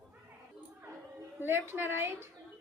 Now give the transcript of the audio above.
Left না right?